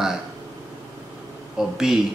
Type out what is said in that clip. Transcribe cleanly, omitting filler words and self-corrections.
Or B,